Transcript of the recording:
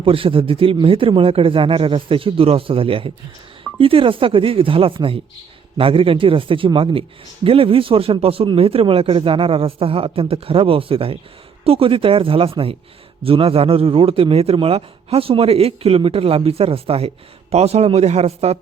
परिषद हद्दीतील मेहत्रे मळ्याकडे जाणाऱ्या रस्त्याची दुरवस्था झाली आहे. इथे रस्ता कधी झालाच नाही. नागरिकांची रस्त्याची मागणी. गेल्या 20 वर्षांपासून मेहत्रे मळ्याकडे जाणारा रस्ता हा अत्यंत खराब अवस्थेत आहे. तो कधी तयार झालाच नाही. जुना जानोरी रोड ते मेहत्रे मळा हा सुमारे 1 किलोमीटर लांबीचा रस्ता आहे. पावसाळ्यामध्ये हा रस्ता